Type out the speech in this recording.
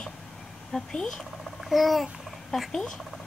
Puppy? Puppy?